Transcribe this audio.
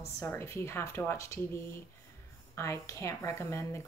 Or if you have to watch TV, I can't recommend the